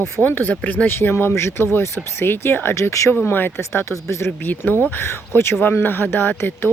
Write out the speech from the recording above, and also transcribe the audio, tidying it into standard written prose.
Фонду за призначенням вам житлової субсидії, адже якщо ви маєте статус безробітного, хочу вам нагадати, то